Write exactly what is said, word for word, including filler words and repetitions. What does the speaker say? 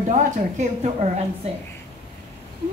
Daughter came to her and said,